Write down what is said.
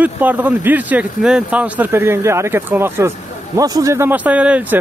Бүт баардыгын бир чекитинен тааныштырып бергенге аракет кылмакчыбыз. Мына ушул жерден баштай береличи.